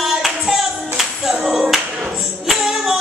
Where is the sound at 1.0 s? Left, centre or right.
Centre.